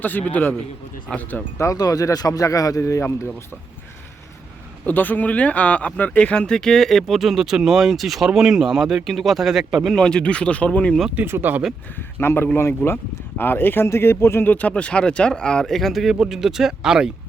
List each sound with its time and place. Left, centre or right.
0.0 s a man's voice: left
1.7 s speech: left
4.9 s speech: left
6.7 s speech: centre
9.9 s speech: centre
11.3 s speech: right
12.2 s a man's voice: left
14.4 s speech: left
14.7 s speech: centre
15.7 s speech: centre